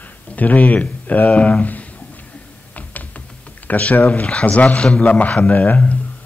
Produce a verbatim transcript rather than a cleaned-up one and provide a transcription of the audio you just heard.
תראי, כאשר חזרתם למחנה,